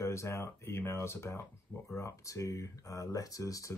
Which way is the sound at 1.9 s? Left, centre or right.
Left.